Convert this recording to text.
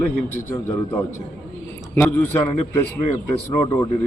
హింసించడం జరుగుతూ వచ్చింది. నేను చూశానండి, ప్రెస్ నోట్ ఒకటి.